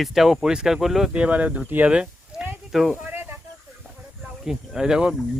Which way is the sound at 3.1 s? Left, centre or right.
Right.